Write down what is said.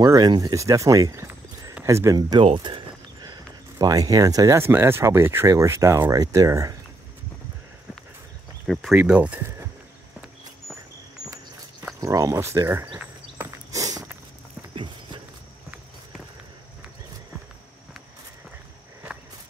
We're in is definitely has been built by hand. So that's probably a trailer style right there. They're pre-built. We're almost there.